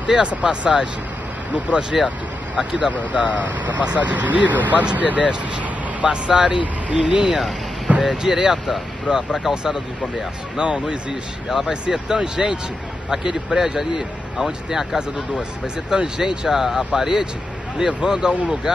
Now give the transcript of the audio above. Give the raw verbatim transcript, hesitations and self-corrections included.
Tem essa passagem no projeto aqui da, da, da passagem de nível para os pedestres passarem em linha é, direta para a calçada do comércio. Não, não existe. Ela vai ser tangente àquele prédio ali, onde tem a Casa do Doce. Vai ser tangente à, à parede, levando a um lugar.